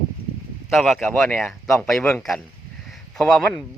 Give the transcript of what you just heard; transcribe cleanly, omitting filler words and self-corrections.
แต่ว่าก็บ่แน่ ต้องไปเบิ่งกัน เพราะว่ามัน